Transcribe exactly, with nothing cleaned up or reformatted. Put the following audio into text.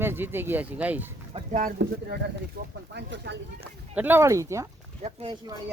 Match જીતી ગયા છે ગાઈસ. અઢાર દુ છત્રીસ, અઢાર તરી ચોપન, પાંચસો ચાલીસ. કેટલા વાળી ત્યાં? એકસો એસી વાળી.